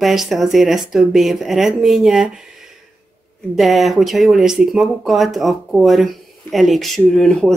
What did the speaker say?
Persze azért ez több év eredménye, de hogyha jól érzik magukat, akkor elég sűrűn.